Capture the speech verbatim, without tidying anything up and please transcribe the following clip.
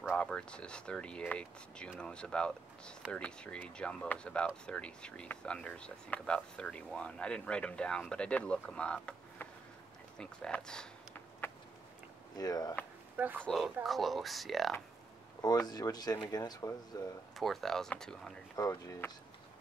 Roberts is thirty-eight, Juneau's about thirty-three, Jumbo's about thirty-three, Thunder's I think about thirty-one. I didn't write them down, but I did look them up. I think that's Yeah. Roughly clo- about close, yeah. What was what did you say McGuinness was? Uh, four thousand two hundred. Oh, geez.